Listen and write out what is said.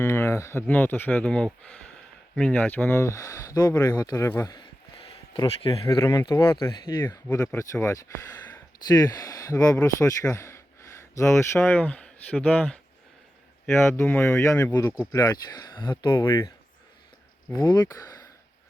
Дно, то, що я думав міняти, воно добре, його треба трошки відремонтувати, і буде працювати. Ці два брусочка залишаю сюди. Я думаю, я не буду купляти готовий вулик.